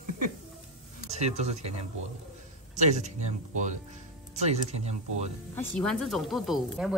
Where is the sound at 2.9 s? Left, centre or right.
Right.